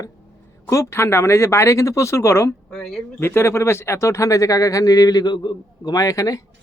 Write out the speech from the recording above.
খুব ঠান্ডা, মানে এই যে বাইরে কিন্তু প্রচুর গরম, ভিতরে পরিবেশ এত ঠান্ডা যে কাকা এখানে নিরিবিলি ঘুমায় এখানে।